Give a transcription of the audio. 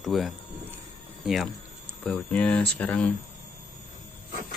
2. Ya, bautnya sekarang.